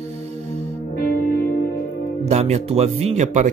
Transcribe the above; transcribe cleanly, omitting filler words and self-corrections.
Dá-me a tua vinha para